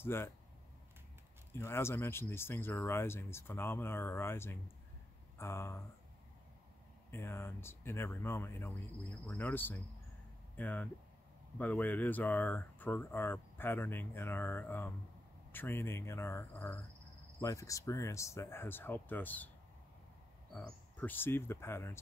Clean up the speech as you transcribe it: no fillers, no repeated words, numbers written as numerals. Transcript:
That, you know, as I mentioned, these things are arising, these phenomena are arising, and in every moment, you know, we're noticing. And by the way, it is our patterning and our training and our life experience that has helped us perceive the patterns.